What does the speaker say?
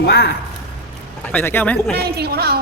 ว่า ไข่ใส่แก้วไหม ไม่จริงๆโอต้องเอา